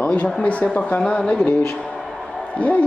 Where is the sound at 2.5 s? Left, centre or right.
Left.